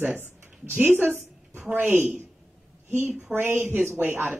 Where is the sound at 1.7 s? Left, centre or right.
Right.